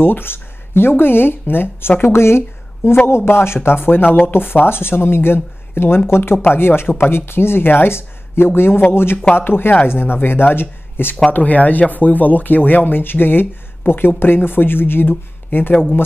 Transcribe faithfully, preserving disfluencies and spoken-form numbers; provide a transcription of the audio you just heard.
Outros. E eu ganhei, né? Só que eu ganhei um valor baixo, tá? Foi na Lotofácil, se eu não me engano. Eu não lembro quanto que eu paguei, eu acho que eu paguei quinze reais e eu ganhei um valor de quatro reais, né? Na verdade, esse quatro reais já foi o valor que eu realmente ganhei, porque o prêmio foi dividido entre algumas